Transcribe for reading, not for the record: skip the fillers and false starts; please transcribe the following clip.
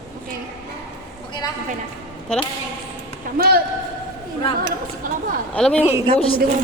Okay. Okay na. Okay na. Tara. Tama. Alam mo si Kalaba. Alam mo yung boses.